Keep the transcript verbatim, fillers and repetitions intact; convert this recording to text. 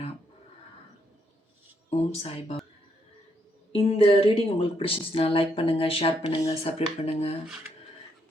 ஓம் சாய்பாபா. இந்த ரீடிங் உங்களுக்கு பிடிச்சிருந்துச்சுன்னா லைக் பண்ணுங்கள், ஷேர் பண்ணுங்கள், சப்ஸ்கிரைப் பண்ணுங்கள்.